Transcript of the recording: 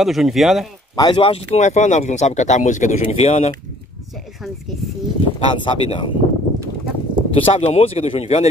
Do Júnior Viana? É. Mas eu acho que tu não é fã não, porque tu não sabe cantar a música do Júnior Viana. Eu só me esqueci. Ah, não sabe não. Tu sabe de uma música do Júnior Viana?